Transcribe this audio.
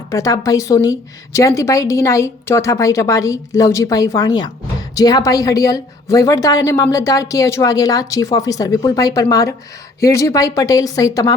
પ્રતાપભાઈ સોની, જયંતિભાઈ ડીનાઈ, ચોથાભાઈ રબારી, લવજીભાઈ વાણિયા, જેહાભાઈ હડિયલ, વહીવટદાર અને મામલતદાર કે.એચ. Vaghela, chief officer વિપુલભાઈ પરમાર, હિરજીભાઈ પટેલ સહિત તમામ.